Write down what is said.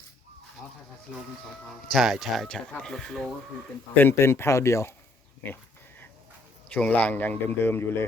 อ๋อถ้า slow เป็นสองเพลา ใช่ใช่ใช่ แต่ถ้าปลด slow ก็คือเป็นเพลา เป็นเพลาเดียวนี่ช่วงล่างยังเดิมๆอยู่เลย